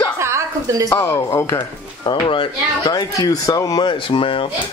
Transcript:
That's how I cooked them this morning. Oh, okay. All right. Yeah, Thank you so much, ma'am.